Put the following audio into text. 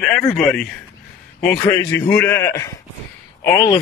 Everybody went crazy. Who dat? All of